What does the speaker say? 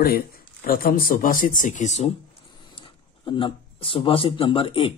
આપણે પ્રથમ સુભાષિત શીખીશું. સુભાષિત નંબર 1.